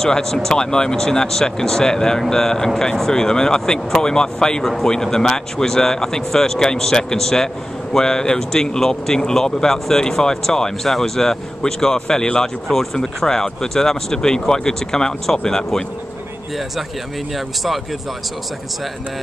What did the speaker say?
So I had some tight moments in that second set there and came through them. And I think probably my favourite point of the match was, I think, first game, second set, where there was dink, lob, dink, lob about 35 times. That was which got a fairly large applause from the crowd. But that must have been quite good to come out on top in that point. Yeah, exactly. I mean, yeah, we started good, like sort of second set, and then.